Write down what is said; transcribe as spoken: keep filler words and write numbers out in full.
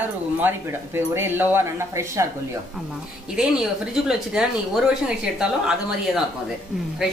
மாறி போயிடும். இப்போ ஒரே எல்லோவா நல்லா ஃப்ரெஷ்ஷாக இருக்கும் இல்லையோ? ஆமாம். இதே நீ ஃப்ரிட்ஜுக்குள்ள வச்சுட்டா நீ ஒரு வருஷம் கழிச்சு எடுத்தாலும் அது மாதிரியே தான் இருக்கும். அது. ஃப்ரெஷ்.